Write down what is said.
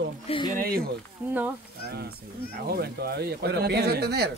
¿Tiene hijos? No. Ah, está joven todavía. ¿Cuántos Pero piensa tener.